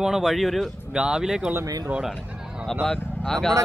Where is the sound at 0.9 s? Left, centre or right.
Centre.